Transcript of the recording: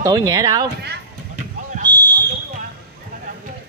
Tuổi nhẹ đâu.